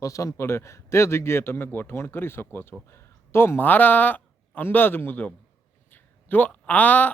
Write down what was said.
પસંદ પડે તે જગ્યાએ તમે ગોઠવણ કરી શકો છો. તો મારા અંદાજ મુજબ જો આ